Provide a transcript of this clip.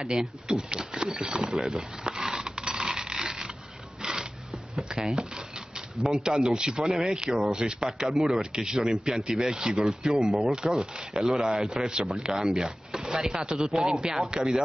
Tutto, tutto completo. Ok. Montando un sifone vecchio si spacca il muro perché ci sono impianti vecchi col piombo, qualcosa, e allora il prezzo cambia. Va rifatto tutto l'impianto. Può capitare.